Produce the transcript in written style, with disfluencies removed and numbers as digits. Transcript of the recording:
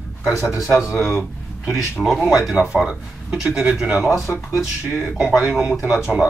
Care se adresează turiștilor, nu numai din afară, cât și din regiunea noastră, cât și companiilor multinaționale.